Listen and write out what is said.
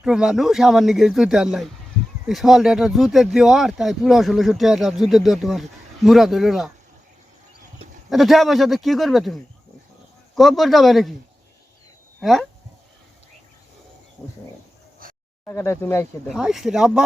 মানুষ আমার নিকে জুতে আর নাই। এই সলটা একটা জুতে দেওয়ার, তাই 1500-1600 টাকা জুতে দেওয়ার তোমার মুরাদ হইলো না। এত টাকা পয়সাতে কি করবে তুমি? কবর যাবে নাকি? হ্যাঁ। টাকাটা তুমি আইসে দাও। আইসে আব্বা।